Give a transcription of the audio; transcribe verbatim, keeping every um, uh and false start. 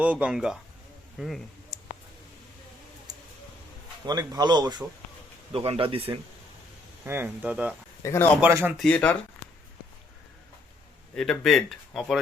ও গঙ্গা। হুম, অনেক ভালো অবশ্য দোকানটা দিছেন। হ্যাঁ দাদা, এখানে অপারেশন থিয়েটার, এটা বেড অপারেশন।